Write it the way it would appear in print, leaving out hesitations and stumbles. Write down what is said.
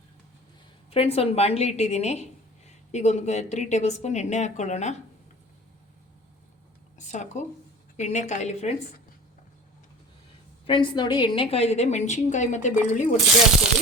Friends, ಒಂದು ಬಾಣಲಿ ಇಟ್ಟಿದ್ದೀನಿ. ಈಗ ಒಂದು 3 ಟೇಬಲ್ ಸ್ಪೂನ್ ಎಣ್ಣೆ ಹಾಕ್ಕೊಳ್ಳೋಣ, ಸಾಕು. ಎಣ್ಣೆ ಕಾಯಲಿ ಫ್ರೆಂಡ್ಸ್. ಫ್ರೆಂಡ್ಸ್ ನೋಡಿ, ಎಣ್ಣೆ ಕಾಯ್ದಿದೆ. ಮೆಣಸಿನ್ಕಾಯಿ ಮತ್ತು ಬೆಳ್ಳುಳ್ಳಿ ಒಟ್ಟಿಗೆ ಹಾಕ್ಕೊಳ್ಳಿ.